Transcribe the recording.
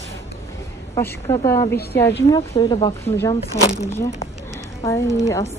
Başka da bir ihtiyacım yok da öyle bakınacağım sadece. Ay.